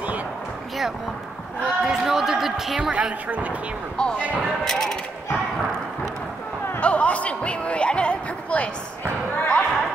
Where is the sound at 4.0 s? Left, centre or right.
Centre.